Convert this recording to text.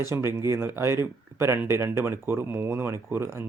Blink ചെയ്യുന്ന ആ ഒരു ഇപ്പോൾ 2 മണിക്കൂർ, 3 മണിക്കൂർ, 5.